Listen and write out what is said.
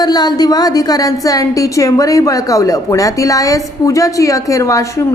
लाल दिवा, अधिकाऱ्यांचं अँटी चेंबरही बळकावलं. पुण्यातील IAS पूजाची अखेर वाशिम.